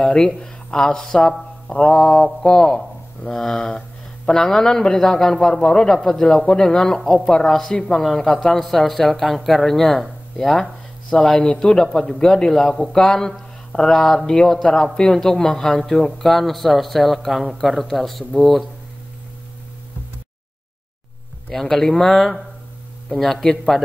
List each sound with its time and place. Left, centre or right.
0.0 s a man's voice: centre
7.7 s a man's voice: centre
21.5 s a man's voice: centre